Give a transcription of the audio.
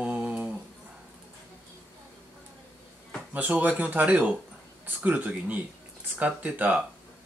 生姜焼きのタレを作る時に使ってた。